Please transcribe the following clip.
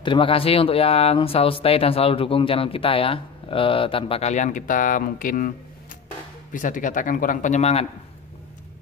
Terima kasih untuk yang selalu stay dan selalu dukung channel kita ya. Tanpa kalian kita mungkin bisa dikatakan kurang penyemangat.